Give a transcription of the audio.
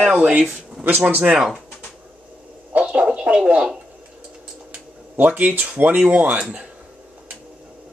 Now, Leaf. Which one's now? I'll start with 21. Lucky 21.